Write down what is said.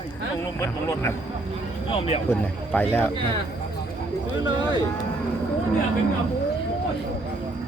ลงลงเบิดลงรถนะ ยอมเดียว คุณนะไปแล้วนะ ซื้อเลย เนี่ยเป็นเนื้อ